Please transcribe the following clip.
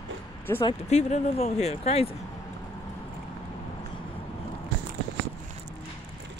Just like the people that live over here. Crazy.